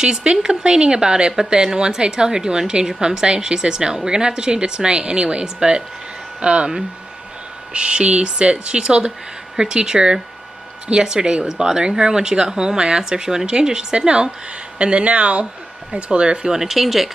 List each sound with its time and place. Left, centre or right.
0.0 s a woman's voice: right
16.5 s speech: centre